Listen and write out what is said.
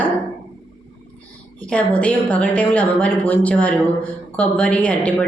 ఇక ఉదయం పగల టైంలో అమ్మవారిని పూజించేవారు కొబ్బరి, అరటిపళ్ళు.